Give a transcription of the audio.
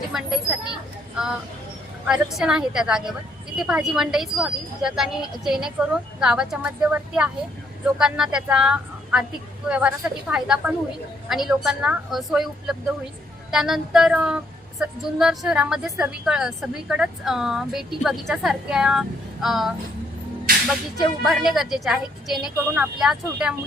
मंडईसाठी आरक्षण आहे त्या जागेवर, तिथे भाजी मंडईच व्हावी, जगाने जेणेकरून गावाच्या मध्यवर्ती आहे, लोकांना त्याचा आर्थिक व्यवहारासाठी फायदा पण होईल आणि लोकांना सोय उपलब्ध होईल. त्यानंतर जुन्नर शहरामध्ये सगळीकडंच बेटी बगीच्यासारख्या बगीचे उभारणे गरजेचे आहे, जेणेकरून आपल्या छोट्या मुली.